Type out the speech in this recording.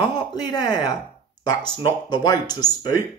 Hartley there. That's not the way to speak.